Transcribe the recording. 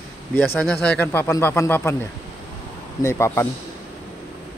Biasanya saya kan papan, papan, papan ya. Nih papan.